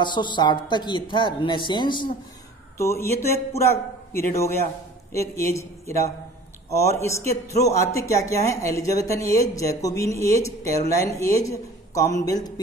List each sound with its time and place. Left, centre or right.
0.0 s speech: centre